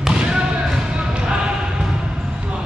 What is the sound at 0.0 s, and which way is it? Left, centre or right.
Basketball bounce, centre.